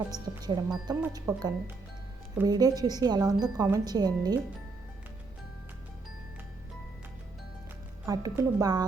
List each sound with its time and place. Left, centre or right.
0.1 s speech: centre
8.0 s speech: centre